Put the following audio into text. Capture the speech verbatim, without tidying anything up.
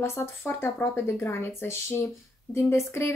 Plasat foarte aproape de graniță și din descriere.